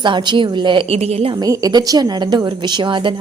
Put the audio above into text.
சாட்சியும் இல்லை, இது எல்லாமே எதிர்ச்சியா நடந்த ஒரு விஷயம். அதனால.